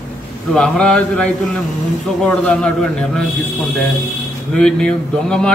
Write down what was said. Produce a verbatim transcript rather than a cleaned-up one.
నువ్వు అమరావతి రైతుల్ని ముంచకూడదు అన్నటువంటి నిర్ణయం తీసుకుంటే నువ్వు నీవు దొంగ మాట.